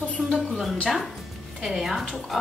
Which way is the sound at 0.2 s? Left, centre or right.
Centre.